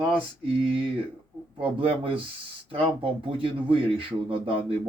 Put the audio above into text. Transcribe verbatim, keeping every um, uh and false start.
Нас, і проблеми з Трампом Путін вирішив на даний.